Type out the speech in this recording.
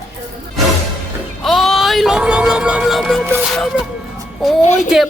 โอ้ยล้มล้มล้มล้มล้มล้มล้มล้มล้มโอ้ยเจ็บ